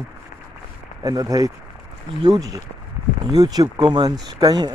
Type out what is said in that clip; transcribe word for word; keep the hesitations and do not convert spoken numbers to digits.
En dat heet YouTube. YouTube comments. Kan je.